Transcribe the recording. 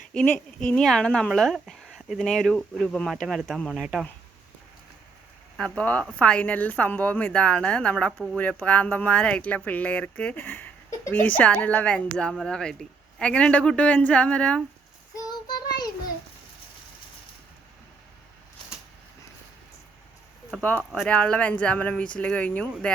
ഇനിയാണ് നമ്മൾ ഇതിനെ ഒരു രൂപമാറ്റം വരുത്താൻ പോണേ കേട്ടോ. അപ്പോൾ ഫൈനൽ സംഭവം ഇതാണ്. നമ്മുടെ പൂരപ്രാന്തന്മാരായിട്ടുള്ള പിള്ളേർക്ക് വീശാനുള്ള വെഞ്ചാമരം റെഡി. എങ്ങനെയുണ്ട് കുട്ടു വെഞ്ചാമരം? അപ്പോൾ ഒരാളുടെ വെഞ്ചാമരം വീശൽ കഴിഞ്ഞു. ദേ.